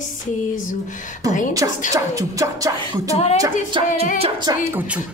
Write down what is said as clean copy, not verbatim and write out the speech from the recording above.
Preciso. Ainda estou. Agora é diferente.